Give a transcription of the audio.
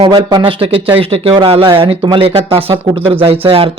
Mobile 50% 40%वर आला आहे आणि तुम्हाला एका तासात कुठेतरी जायचं आहे.